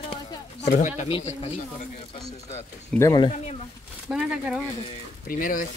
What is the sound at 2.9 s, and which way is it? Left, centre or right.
Speech, centre.